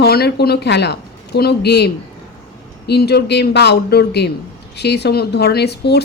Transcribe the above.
ধরনের কোনো খেলা, কোনো game, indoor game বা আউটডোর গেম, সেই ধরনের স্পোর্টস।